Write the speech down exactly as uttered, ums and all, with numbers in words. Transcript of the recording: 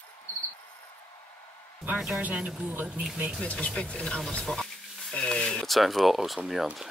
Maar daar zijn de boeren het niet mee. Met respect en aandacht voor. Het zijn vooral, oh, stond niet aan.